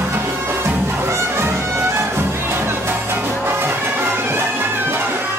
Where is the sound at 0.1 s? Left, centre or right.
Right.